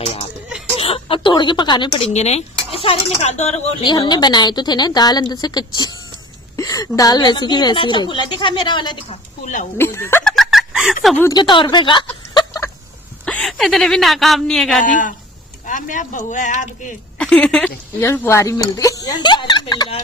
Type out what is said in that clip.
यहाँ पे। अब तोड़ के पकाने पड़ेंगे ना। ये सारे निकाल दो और वो ये हमने बनाए तो थे ना, दाल अंदर से कच्ची, दाल वैसी की वैसी रही। फूला दिखा, मेरा वाला दिखा, फूला वो सबूत के तौर पे का इतने भी नाकाम नहीं है गादी। मैं बहू है आपके। यार बुआरी मिल रही। यार बुआरी मिल रहा।